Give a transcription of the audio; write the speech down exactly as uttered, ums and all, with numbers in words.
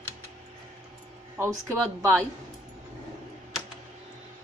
और उसके बाद बाई।